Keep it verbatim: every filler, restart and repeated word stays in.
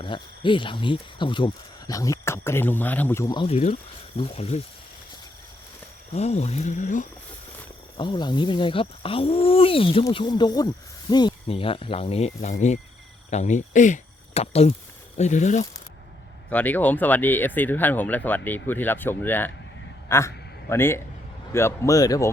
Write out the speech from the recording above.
นะฮะเฮ้ยหลังนี้ท่านผู้ชม หลังนี้กลับกระเด็นลงมาท่านผู้ชมเอาเดี๋ยวเดี๋ยวดูก่อนเลย เอาเดี๋ยวเดี๋ยวเดี๋ยว เอาหลังนี้เป็นไงครับ เอา ท่านผู้ชมโดน นี่นี่ฮะหลังนี้หลังนี้ หลังนี้ เอ๊ะกลับตึงเอ้ยเดี๋ยวเดี๋ยวเดี๋ยว สวัสดีครับผมสวัสดี เอฟ ซี ทุกท่านผมและสวัสดีผู้ที่รับชมด้วยนะฮะ อ่ะวันนี้เกือบมืดครับผม